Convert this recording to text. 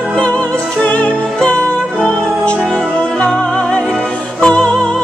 True, their one true life.